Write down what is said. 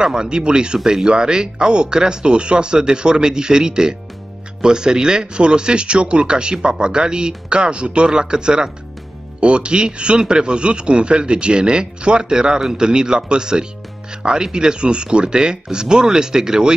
Mandibulei superioare au o creastă osoasă de forme diferite. Păsările folosesc ciocul ca și papagalii ca ajutor la cățărat. Ochii sunt prevăzuți cu un fel de gene, foarte rar întâlnit la păsări. Aripile sunt scurte, zborul este greoi.